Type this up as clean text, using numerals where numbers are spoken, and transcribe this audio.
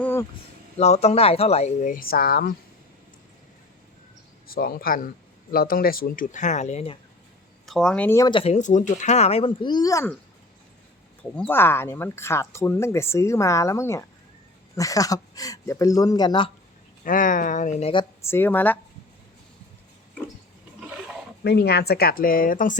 เราต้องได้เท่าไหร่เอ่ย3 2,000เราต้องได้ 0.5 เลยเนี่ย ทองในนี้มันจะถึง 0.5 ไหมเพื่อนๆ ผมว่าเนี่ยมันขาดทุนตั้งแต่ซื้อมาแล้วมั้งเนี่ย นะครับ เดี๋ยวไปลุ้นกันเนาะ ไหนๆก็ซื้อมาแล้ว ไม่มีงานสกัดเลยต้อง